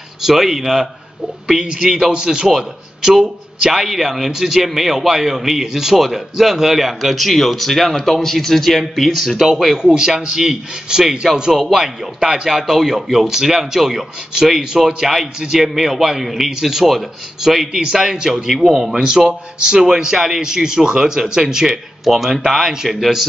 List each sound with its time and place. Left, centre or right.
0.2 s a man's voice: centre
9.8 s a man's voice: centre
16.8 s a man's voice: centre